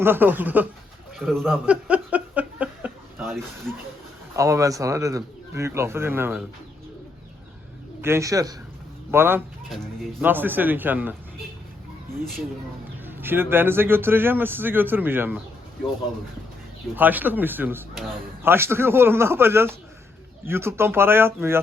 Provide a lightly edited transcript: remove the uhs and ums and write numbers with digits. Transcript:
Ne oldu? Kırıldı abi. Talihsizlik. Ama ben sana dedim. Büyük lafı dinlemedim. Gençler, Baran Kendini geliştir. nasıl hissediyorsun kendini? İyi hissediyorum abi. Şimdi denize götüreceğim mi sizi götürmeyeceğim mi? Yok abi. Yok. Haçlık mı istiyorsunuz? Abi. Haçlık yok oğlum, ne yapacağız? YouTube'dan para yatmıyor.